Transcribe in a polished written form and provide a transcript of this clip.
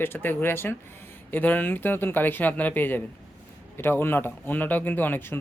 পেজটাতে ঘুরে আসেন, এ ধরনের নিত্য নতুন কালেকশন আপনারা পেয়ে যাবেন। এটা ওড়নাটাও কিন্তু অনেক সুন্দর।